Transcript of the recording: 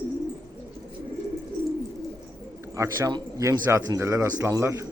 Akşam yem saatindeler aslanlar.